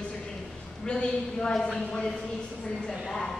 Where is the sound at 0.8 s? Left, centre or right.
Left.